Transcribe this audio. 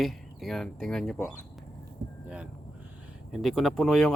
Tingnan nyo po. Yan. Hindi ko na puno yung